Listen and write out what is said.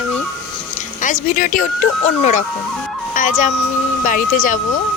আজ ভিডিওটি একটু অন্যরকম। আজ আমি বাড়িতে যাব।